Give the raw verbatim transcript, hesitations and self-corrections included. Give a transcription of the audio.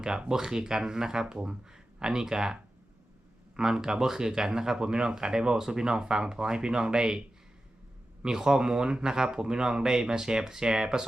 ก็บ่คือกันนะครับผมอันนี้ก็ มันก็บ่คือกันนะครับ ผมพี่น้องก็ได้เว้าสู่พี่น้องฟังพอให้พี่น้องได้ มีข้อมูลนะครับ ผมพี่น้องได้มาแชร์แชร์ประสบ